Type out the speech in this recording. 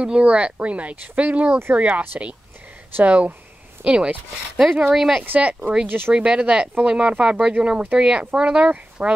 Lure at Remakes. Food Lure Curiosity. So, anyways, there's my remake set. We just rebedded that fully modified Bridger number 3 out in front of there.